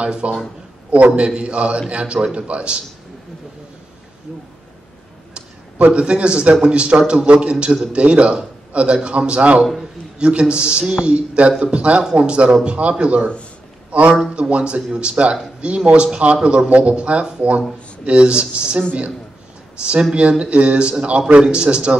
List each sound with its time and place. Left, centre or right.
0.0 s a man's voice: right
5.3 s a sound: right
6.6 s a man's voice: right
11.1 s a man's voice: right
19.8 s a man's voice: right